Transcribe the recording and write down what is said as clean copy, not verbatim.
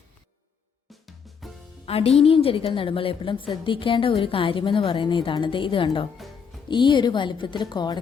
Adenium ചെടികൾ നടുമ്പോൾ എപ്പോഴും ശ്രദ്ധിക്കേണ്ട ഒരു കാര്യമെന്ന് പറയുന്നത് ഇതാണ്. ഇത് കണ്ടോ, ഈ ഒരു വലുപ്പത്തിൽ.